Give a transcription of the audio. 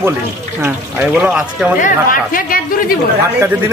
বলিনি। আমি বললাম আজকে আমাদের ঘাট কাজ, ঘাট কাজের দিনে।